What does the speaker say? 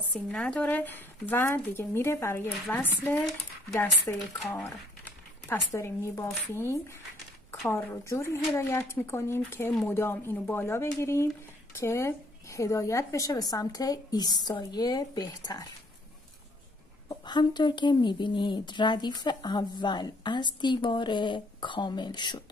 خاصی نداره و دیگه می‌ره برای وصل دسته کار. پس داریم میبافیم، کار رو جوری هدایت می‌کنیم که مدام اینو بالا بگیریم که هدایت بشه به سمت ایستایی بهتر. همونطور که می‌بینید ردیف اول از دیواره کامل شد.